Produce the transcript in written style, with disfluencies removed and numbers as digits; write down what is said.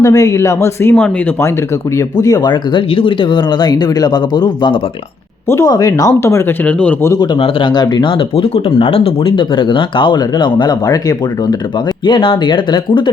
சம்பந்தமே இல்லாமல் சீமான் மீது பாய்ந்திருக்கக்கூடிய புதிய வழக்குகள், இது குறித்த விவரங்களை தான் இந்த வீடியோல பார்க்க போறோம். வாங்க பார்க்கலாம். பொதுவாகவே நாம் தமிழர் கட்சியிலிருந்து ஒரு பொதுக்கூட்டம் நடத்துறாங்க அப்படின்னா அந்த பொதுக்கூட்டம் நடந்து முடிந்த பிறகு தான் காவலர்கள் அவங்க மேலே வழக்கையே போட்டுட்டு வந்துட்டு இருப்பாங்க. ஏன்னா அந்த இடத்துல கொடுத்த